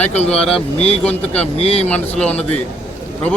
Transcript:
నాయకుల ద్వారా మీ గొంతుక, మీ మనసులో ఉన్నది.